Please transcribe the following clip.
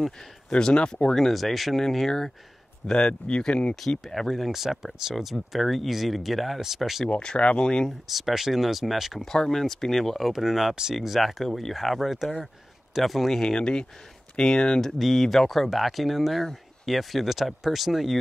There's enough organization in here that you can keep everything separate. So it's very easy to get at, especially while traveling, especially in those mesh compartments, being able to open it up, see exactly what you have right there. Definitely handy. And the Velcro backing in there, if you're the type of person that